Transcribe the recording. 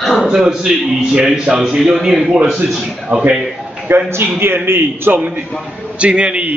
这个是以前小学就念过的事情，OK，跟静电力、静电力。